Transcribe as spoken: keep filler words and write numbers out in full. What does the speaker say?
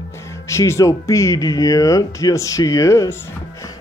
She's obedient. Yes, she is.